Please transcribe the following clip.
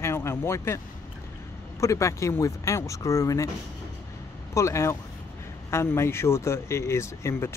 Out and wipe it. Put it back in without screwing it. Pull it out and make sure that it is in between.